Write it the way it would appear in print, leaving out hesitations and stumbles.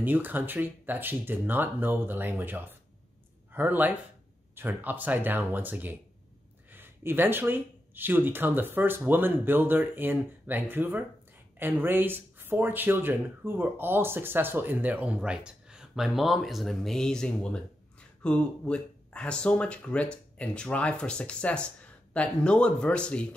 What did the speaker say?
New country that she did not know the language of. Her life turned upside down once again. Eventually, she would become the first woman builder in Vancouver and raise four children who were all successful in their own right. My mom is an amazing woman who has so much grit and drive for success that no adversity.